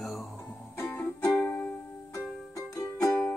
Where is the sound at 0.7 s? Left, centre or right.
Left.